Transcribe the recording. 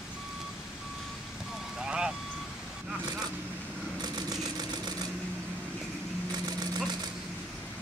Da.